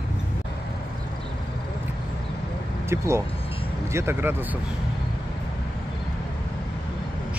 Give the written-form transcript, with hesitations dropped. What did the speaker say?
Тепло. Где-то градусов.